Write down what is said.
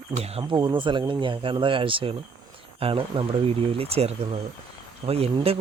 ഞാൻ പോകുന്ന സ്ഥലങ്ങളും ഞാൻ കാണുന്ന കാഴ്ചകളും ആണ് നമ്മുടെ വീഡിയോയിൽ ചേർക്കുന്നത്. അപ്പോൾ എന്റെ.